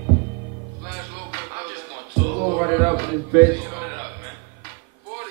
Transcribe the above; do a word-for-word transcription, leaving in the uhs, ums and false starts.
We're gonna run it up in this bitch.